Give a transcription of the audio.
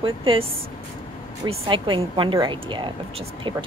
With this recycling wonder idea of just paper